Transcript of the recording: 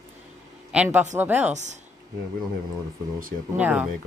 And Buffalo Bills. Yeah, we don't have an order for those yet, but we're going to make